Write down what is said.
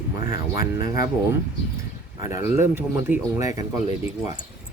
มหาวันนะครับผม เดี๋ยวเราเริ่มชมกันที่องค์แรกกันก่อนเลยดีกว่า